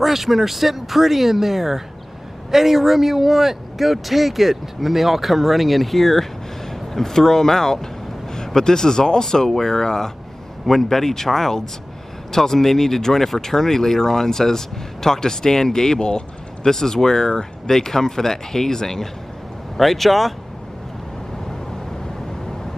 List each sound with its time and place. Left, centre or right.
0.0 s speech: centre
19.8 s speech: centre